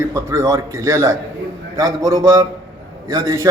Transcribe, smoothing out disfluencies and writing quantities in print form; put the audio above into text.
पत्रव्यवहार केलेला आहे. त्याचबरोबर या देशा.